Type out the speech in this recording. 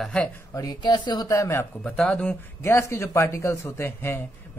है। और ये कैसे होता है मैं आपको बता दूं। गैस के जो पार्टिकल्स होते हैं,